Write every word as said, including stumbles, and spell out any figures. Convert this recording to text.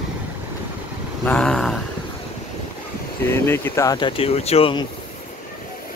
Nah, ini kita ada di ujung.